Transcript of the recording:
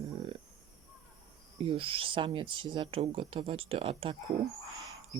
Już samiec się zaczął gotować do ataku.